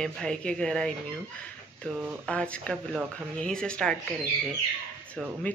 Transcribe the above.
भाई के घर आई हुई हूँ, तो आज का ब्लॉग हम यहीं से स्टार्ट करेंगे। सो उम्मीद।